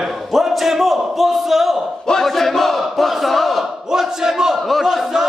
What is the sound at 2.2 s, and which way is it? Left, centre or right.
Battle cry, centre.